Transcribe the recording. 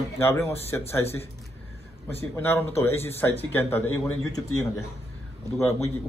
ꯌꯥꯕ꯭ꯔꯥ ꯌꯦꯡꯉꯣ ꯁꯦꯞ ꯁꯥꯏꯖꯁꯦ। ꯃꯁꯤ ꯑꯣꯏꯅꯥꯔꯣꯝꯗ ꯇꯧꯋꯦ। ꯑꯩꯁꯤ ꯁꯥꯏꯠꯁꯤ ꯒ꯭ꯌꯥꯟ ꯇꯥꯗꯦ। ꯑꯩ ꯍꯣꯔꯦꯟ ꯌꯨꯇ꯭ꯌꯨꯕꯇ ꯌꯦꯡꯉꯒꯦ। ꯑꯗꯨꯒ ꯃꯣꯏꯒꯤ।